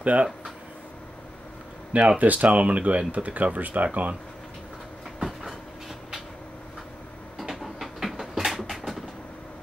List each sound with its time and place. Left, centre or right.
0.0 s speech: right
1.9 s speech: right
7.3 s a sound: centre